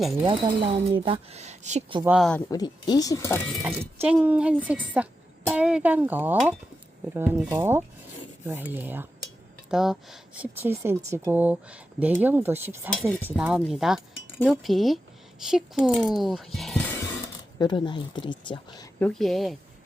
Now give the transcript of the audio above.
18 나옵니다. 19번, 우리 20번 아주 쨍한 색상 빨간 거 요런 거 요 아이예요. 또 17cm고 내경도 14cm 나옵니다. 높이 19, 예, 요런 아이들 있죠. 여기에.